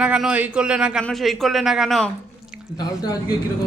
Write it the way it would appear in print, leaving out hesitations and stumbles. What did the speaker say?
না কেন, এই করলে না কেন, সেই করলে না কেন। ডালটা আজকে কিরকম?